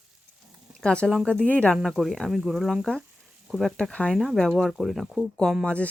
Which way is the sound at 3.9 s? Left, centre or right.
Centre.